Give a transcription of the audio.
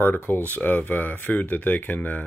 Particles of food that they can